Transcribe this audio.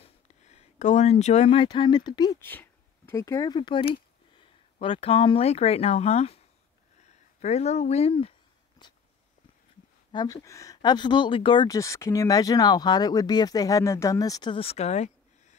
Go and enjoy my time at the beach. Take care, everybody. What a calm lake right now, huh? Very little wind. It's absolutely gorgeous. Can you imagine how hot it would be if they hadn't have done this to the sky?